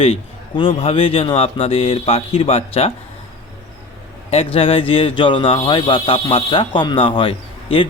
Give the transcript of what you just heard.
কোনোভাবে যেন আপনাদের পাখির বাচ্চা এক জায়গায় যেয়ে জড়ো না হয় বা তাপমাত্রা কম না হয়। এর।